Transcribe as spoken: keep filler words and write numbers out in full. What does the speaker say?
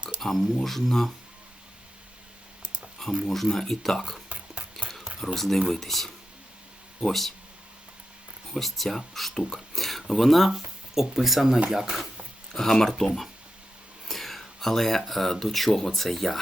А можна, а можна і так роздивитись. Ось. Ось ця штука. Вона описана як гамартома. Але е, до чого це я?